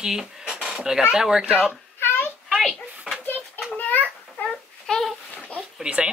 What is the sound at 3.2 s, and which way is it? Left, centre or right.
Children playing, left.